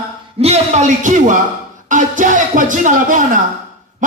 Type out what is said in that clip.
Ndiye mbarikiwa ajaye kwa jina la Bwana.